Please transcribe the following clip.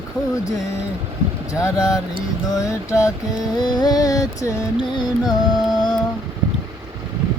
খোঁজে যারা হৃদয়টাকে চেনে না।